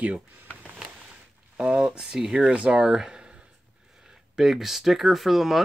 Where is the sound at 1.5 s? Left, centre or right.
Right.